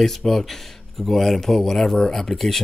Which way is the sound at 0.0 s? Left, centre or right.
Centre.